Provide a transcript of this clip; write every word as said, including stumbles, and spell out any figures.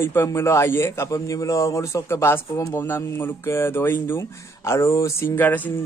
Ipam melo aye kapam nyemelo ngolu sok bas ko bomnam ngoluk doing dung aru singer sin.